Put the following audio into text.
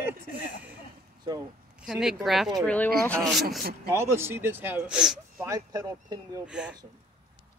So can they graft really well? All the seedlings have a 5-petal pinwheel blossom.